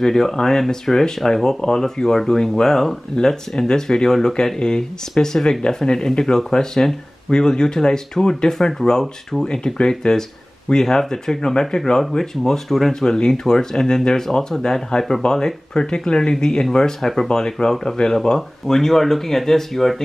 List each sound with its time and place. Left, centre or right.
0.0 s speech: centre